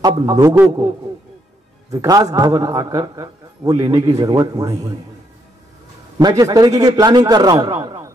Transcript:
अब लोगों को विकास भवन आकर वो लेने की जरूरत नहीं है। मैं जिस तरीके की प्लानिंग कर रहा हूं।